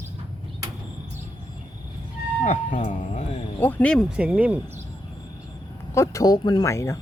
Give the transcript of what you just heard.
โอ้นิ่มเสียงนิ่ม ก็โช้คมันใหม่เนาะ